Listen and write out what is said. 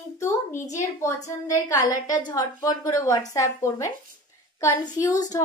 কিন্তু নিজের পছন্দের কালারটা ঝটপট করে হোয়াটসঅ্যাপ করবেন, কনফিউজড।